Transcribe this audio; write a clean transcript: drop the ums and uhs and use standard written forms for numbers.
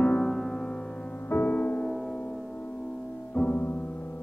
(no speech)